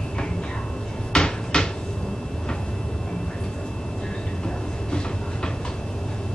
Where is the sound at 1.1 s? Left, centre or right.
Left.